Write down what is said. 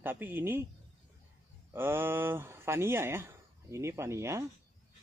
Tapi ini Vania ya. Ini Vania.